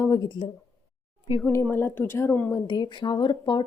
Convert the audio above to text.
बघितलं. पिहूने मला तुझ्या रूममध्ये फ्लावर पॉट.